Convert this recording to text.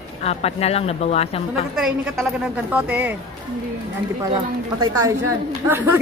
Apat na lang, nabawasan So, pa. nag-training ka talaga ng ganito, te. Hindi pala. Patay tayo dyan.